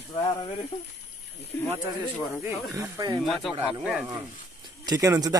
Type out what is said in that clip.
मचा चाहिँ यसो गरौँ कि सबै माथिबाट हालौँ हो। ठिकै हुन्छ।